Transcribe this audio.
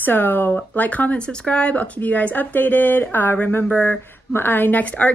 So like, comment, subscribe. I'll keep you guys updated. Remember, my next art